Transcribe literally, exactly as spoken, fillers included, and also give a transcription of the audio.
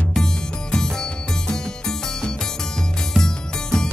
(no speech)